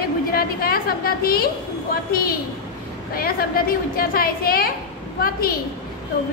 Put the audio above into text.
ગુજરાતી કયા શબ્દથી? વથી. કયા શબ્દથી ઉચ્ચાર થાય છે? વથી. તો.